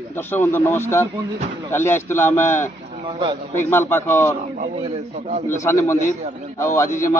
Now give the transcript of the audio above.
ଦର୍ଶକ ବନ୍ଧୁ ନମସ୍କାର। କାଲି ଆସିଥିଲୁ ଆମେ ପେଗମାଲ ପାଖର ଲେସାନୀ ମନ୍ଦିର, ଆଉ ଆଜି ଯିମା।